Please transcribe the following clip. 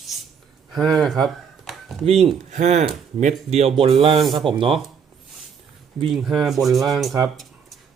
5 ครับ วิ่ง 5 เม็ดเดียวบนล่างครับผมเนาะ วิ่ง 5 บนล่างครับ